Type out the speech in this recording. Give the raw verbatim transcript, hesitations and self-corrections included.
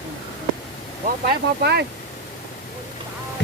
พอไปพอไป